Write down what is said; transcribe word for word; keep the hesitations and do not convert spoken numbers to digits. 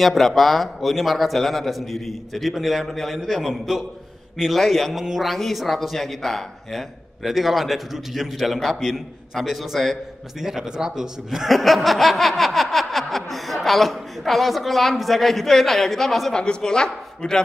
Berapa? Oh, ini marka jalan ada sendiri. Jadi penilaian-penilaian itu yang membentuk nilai yang mengurangi seratusnya kita, ya. Berarti kalau Anda duduk diem di dalam kabin sampai selesai, mestinya dapat seratus. Kalau kalau sekolahan bisa kayak gitu enak ya, kita masuk bangku sekolah udah.